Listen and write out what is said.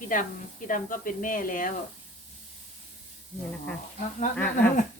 พี่ดำก็เป็นแม่แล้ว นี่นะคะ นะ อ่ะ